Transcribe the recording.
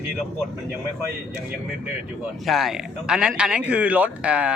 ที่เรากดมันยังไม่ค่อยยังเนืดๆอยู่ก่อน ใช่ อันนั้นคือรถ